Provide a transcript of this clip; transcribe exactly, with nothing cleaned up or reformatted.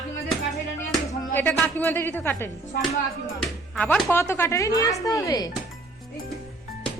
এটা কাকিমাদেরই তো কাটারি। আবার কত কাটারি নিয়ে আসতে হবে।